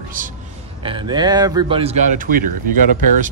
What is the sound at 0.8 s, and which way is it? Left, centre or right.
Speech, centre.